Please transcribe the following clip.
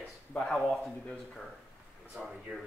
About how often do those occur? It's on a yearly.